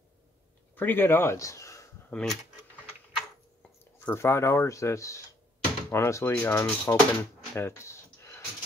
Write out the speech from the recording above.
Pretty good odds. I mean, for $5, that's honestly, I'm hoping that's